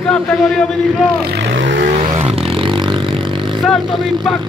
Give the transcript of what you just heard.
Categoría Minicross. Salto de impacto.